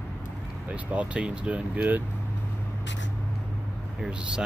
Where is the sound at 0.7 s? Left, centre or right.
Centre.